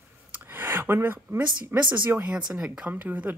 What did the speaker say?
When Mrs. Johansson had come to the